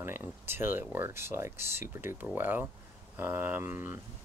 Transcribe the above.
On it until it works like super duper well.